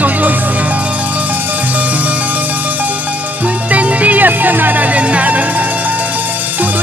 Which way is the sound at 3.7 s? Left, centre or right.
Right.